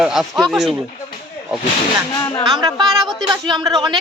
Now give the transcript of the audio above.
আজকের এই অখুশি। না, আমরা পাড়া প্রতিবাসী, আমরা অনেক।